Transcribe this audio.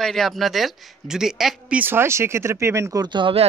বাইরে আপনাদের যদি এক পিস হয় সেক্ষেত্রে পেমেন্ট করতে হবে।